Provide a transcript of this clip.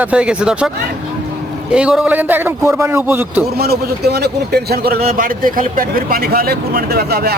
হয়ে গেছে দর্শক। এই গরুগুলো কিন্তু একদম কোরবানির উপযুক্ত। কুরবানি উপযুক্ত মানে কোনো টেনশন করে না, বাড়িতে খালি পেট ভরে পানি খাওয়ালে কুরবানিতে বেচা হবে।